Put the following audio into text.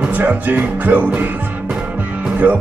Changing clothes.